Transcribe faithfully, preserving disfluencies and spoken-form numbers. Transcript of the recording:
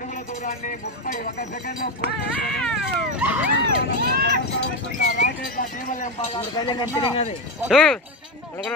దూరాన్ని ముప్పై ఒక సెకండ్లో పూర్తి.